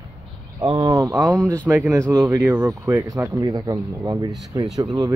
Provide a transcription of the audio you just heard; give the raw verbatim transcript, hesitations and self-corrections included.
Um, I'm just making this little video real quick. It's not gonna be like a long video, it's gonna be a short little video.